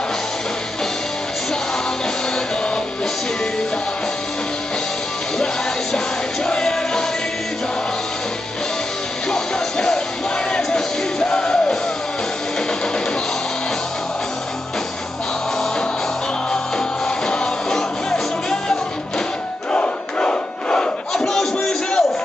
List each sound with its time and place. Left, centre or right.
6.4 s music: centre
9.3 s music: centre
17.3 s music: centre
19.7 s battle cry: left